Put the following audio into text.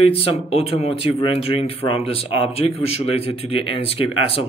Create some automotive rendering from this object which related to the Enscape asset